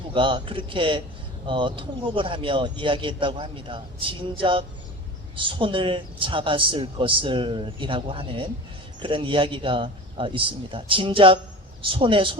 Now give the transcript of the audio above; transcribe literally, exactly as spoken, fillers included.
가 그렇게 어, 통곡을 하며 이야기했다고 합니다. 진작 손을 잡았을 것을 이라고 하는 그런 이야기가 어, 있습니다. 진작 손에 손.